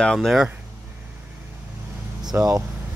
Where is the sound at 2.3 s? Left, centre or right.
Right.